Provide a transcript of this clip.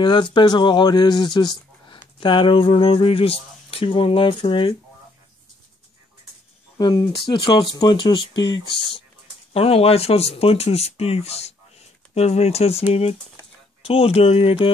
Yeah, that's basically all it is. It's just that over and over. You just keep going left or right. And it's called Splinter Speaks. I don't know why it's called Splinter Speaks. Never made sense to me, but it's a little dirty right there.